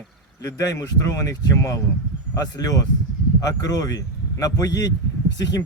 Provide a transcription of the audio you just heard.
Людей муштрованих чимало, а сльоз, а крові напоїть всіх.